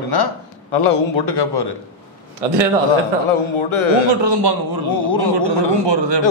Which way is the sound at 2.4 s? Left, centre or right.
Right.